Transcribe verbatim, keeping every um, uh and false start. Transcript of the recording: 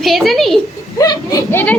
ভেজে নি এটা।